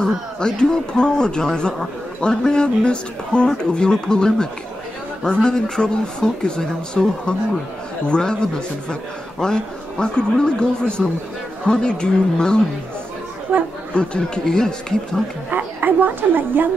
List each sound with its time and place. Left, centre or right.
0.4 s speech: centre
13.9 s speech: centre
15.5 s a woman's voice: right